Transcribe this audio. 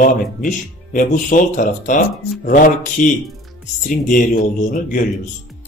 Devam etmiş ve bu sol tarafta rar key string değeri olduğunu görüyoruz.